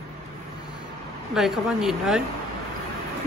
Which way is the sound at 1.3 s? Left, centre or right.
Centre.